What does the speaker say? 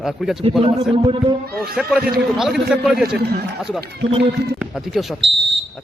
কুড়িগাছি football লাভার্সের। ও save করে দিয়েছে কিন্তু, ভালো কিন্তু সেভ করে দিয়েছে আসুদা। আর দ্বিতীয় শট।